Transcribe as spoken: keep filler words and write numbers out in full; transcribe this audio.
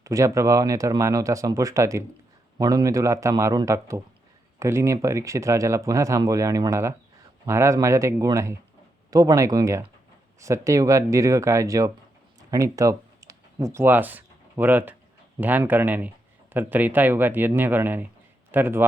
तुझ्या प्रभावाने तर मानवता संपुष्टात येईल, म्हणून मी तुला आत्ता मारून टाकतो. कलीने परीक्षित राजाला पुन्हा थांबवले आणि म्हणाला, महाराज, माझ्यात एक गुण आहे, तो पण ऐकून घ्या. सत्ययुगात दीर्घकाळ जप आणि तप, उपवास, व्रत, ध्यान करण्याने, तर त्रेतायुगात यज्ञ करण्याने, तर द्वा.